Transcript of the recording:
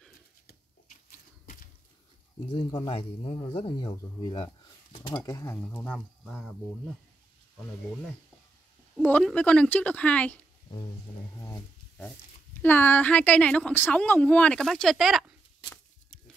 Riêng con này thì nó rất là nhiều rồi, vì là nó là cái hàng lâu năm. 3, 4 này, con này 4 này. 4 với con đằng trước được 2. Ừ, con này 2. Đấy. Là hai cây này nó khoảng 6 ngồng hoa để các bác chơi Tết ạ.